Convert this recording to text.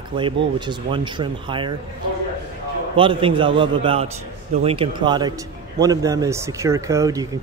Label, which is one trim higher. A lot of things I love about the Lincoln product. One of them is SecureCode. You can